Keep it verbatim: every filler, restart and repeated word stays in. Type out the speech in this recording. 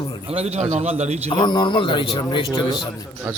আমরা কিছু নর্মাল দাঁড়িয়েছিলাম। আমরা নর্মাল দাঁড়িয়েছিলাম রেস্টুরেন্টের সামনে। আচ্ছা।